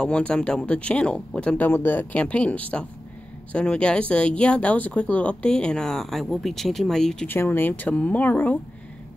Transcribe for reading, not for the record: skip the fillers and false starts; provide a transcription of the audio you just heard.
Once I'm done with the channel, once I'm done with the campaign and stuff. So anyway, guys, yeah, that was a quick little update, and I will be changing my YouTube channel name tomorrow.